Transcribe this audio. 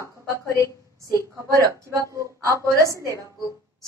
ଆଖପାଖରେ ସେଇ ଖବର ରଖିବାକୁ ଆଉ ପରସି ଦେବାକୁ।